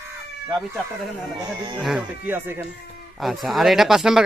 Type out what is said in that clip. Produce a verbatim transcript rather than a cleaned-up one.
গাভী চারটা দেখেন না, দেখা দিচ্ছি কি আছে এখানে। আচ্ছা, আর এটা পাঁচ নাম্বার।